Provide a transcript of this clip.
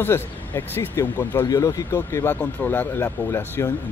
Entonces, existe un control biológico que va a controlar la población.